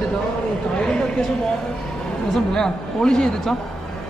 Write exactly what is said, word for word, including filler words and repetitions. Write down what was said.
ഇതാ ഈ കായലിന്റെ അത്യാവശ്യം ഭാഗം രസമുണ്ടല്ലേ? പോളിഷ് ചെയ്ത് വെച്ചാ.